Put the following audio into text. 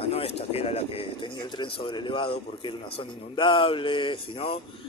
No esta que era la que tenía el tren sobrelevado porque era una zona inundable, sino